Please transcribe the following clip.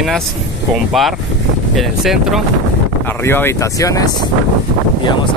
Con bar en el centro, arriba habitaciones, y vamos a